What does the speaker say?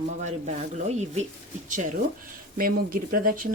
అమ్మవారి బ్యాగ్లో ఇవి ఇచ్చారు. మేము గిరి ప్రదక్షిణ.